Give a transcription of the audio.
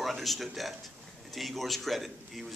Understood that. And to Igor's credit, he was.